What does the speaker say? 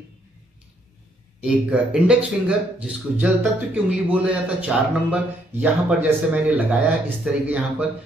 एक index finger जिसको जल तत्व की उंगली बोला जाता है, 4 नंबर, यहां पर जैसे मैंने लगाया है इस तरीके यहां पर।